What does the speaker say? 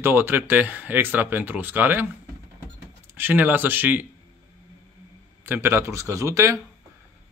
Două trepte extra pentru uscare și ne lasă și temperaturi scăzute.